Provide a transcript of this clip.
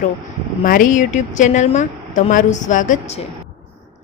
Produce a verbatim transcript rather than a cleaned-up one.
મારી યુટ્યુબ ચેનલમાં તમારું સ્વાગત છે.